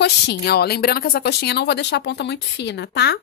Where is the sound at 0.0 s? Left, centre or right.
Left.